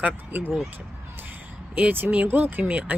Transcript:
Как иголки. И этими иголками